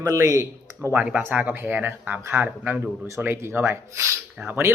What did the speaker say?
เมียร์ลีกเมื่อวานนี้บาร์ซ่าก็แพ้นะ ตามคาดเลยผมนั่งดูหลุยส์ ซัวเรสยิงเข้าไป นะครับวันนี้